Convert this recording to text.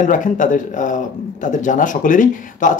রাখেন তাদের জানা সকলেরই। তো।